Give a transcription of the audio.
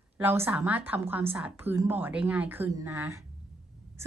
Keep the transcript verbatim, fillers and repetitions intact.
เราสามารถทำความสะอาดพื้นบ่อได้ง่ายขึ้นนะ